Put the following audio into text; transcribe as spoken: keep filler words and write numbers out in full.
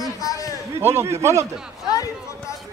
ბოლომდე, ბოლომდე.